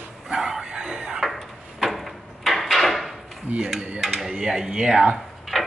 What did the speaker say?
Oh, yeah.